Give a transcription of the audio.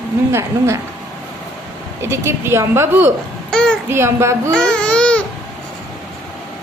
নুঙ্গা নুঙ্গা। এটা কি প্রিয়ম বাবু? প্রিয়ম বাবু।